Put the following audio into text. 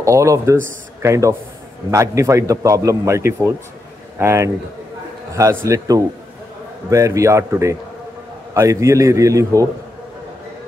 All of this kind of magnified the problem multifolds and has led to where we are today. I really, really hope.